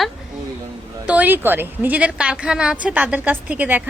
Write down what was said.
তৈরি করে, নিজেদের কারখানা আছে, তাদের কাছ থেকে দেখা।